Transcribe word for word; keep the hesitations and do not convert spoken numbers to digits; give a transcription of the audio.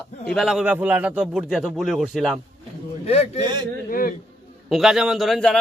ইবালা কইবা ফুলাটা তো বুট দিয়া তো বুলি করছিলাম। উনকা যেমন ধরেন যারা।